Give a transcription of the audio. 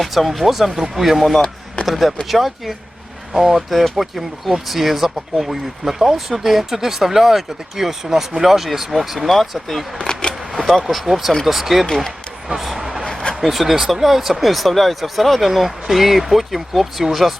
Хлопцям возимо, друкуємо на 3D-печаті. От, потім хлопці запаковують метал сюди. Сюди вставляють отакі ось у нас муляжі, є ВОК 17. І також хлопцям до скиду. Ось. Він сюди вставляється, він вставляється всередину, і потім хлопці вже.